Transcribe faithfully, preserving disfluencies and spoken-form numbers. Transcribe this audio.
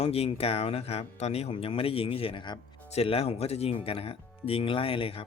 ต้องยิงกาวนะครับ ตอนนี้ผมยังไม่ได้ยิงเฉยๆนะครับ เสร็จแล้วผมก็จะยิงเหมือนกันนะฮะยิงไล่เลยครับ